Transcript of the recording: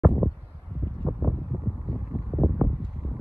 (no speech)